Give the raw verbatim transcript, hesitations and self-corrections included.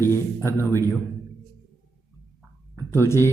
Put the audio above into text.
આજનો વિડીયો. તો જે.